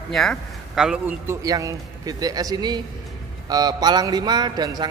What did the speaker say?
Kalau untuk yang GTS ini palang 5 dan